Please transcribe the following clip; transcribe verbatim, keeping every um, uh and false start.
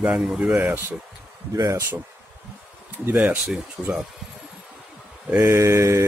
D'animo diversi, diverso, diversi, scusate. E